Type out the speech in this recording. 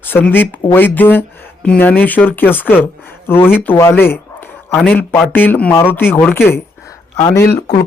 संदीप वैद्य, ज्ञानेश्वर केसकर, रोहित वाले, अनिल पाटील, मारुती घोडके, अनिल.